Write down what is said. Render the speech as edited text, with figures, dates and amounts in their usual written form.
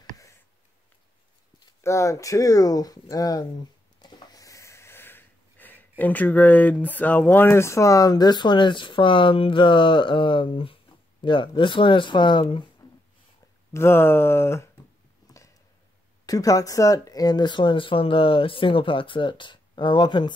Two entry grades. One is from, this one is from the, yeah, this one is from the 2-pack set, and this one is from the single pack set, weapon.